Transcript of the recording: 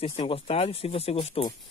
Vocês tenham gostado. Se você gostou,